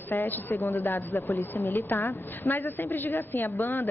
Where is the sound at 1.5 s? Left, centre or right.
Left.